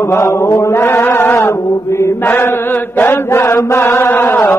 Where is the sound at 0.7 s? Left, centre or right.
Left.